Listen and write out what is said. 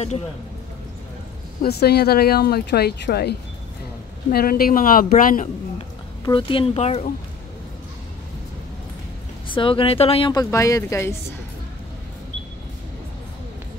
Gusto niya talagang mag-try-try. Meron ding mga brand protein bar. Oh. So, ganito lang yung pagbayad, guys.